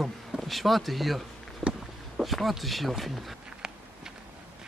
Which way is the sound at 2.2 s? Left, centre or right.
Centre.